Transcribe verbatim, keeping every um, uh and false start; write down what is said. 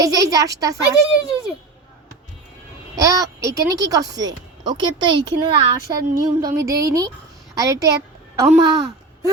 এই যে এই যে আসতাছে। এ, এখানে কি করছে? ওকে তো এইখানে আসার নিয়ম তো আমি দেইনি। আর এটা এত- ওমা।